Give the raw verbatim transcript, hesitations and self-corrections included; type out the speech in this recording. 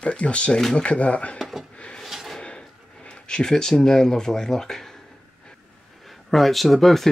But you'll see, look at that. She fits in there lovely, look. Right, so they're both